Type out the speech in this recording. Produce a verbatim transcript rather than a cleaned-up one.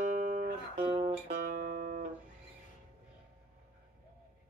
No.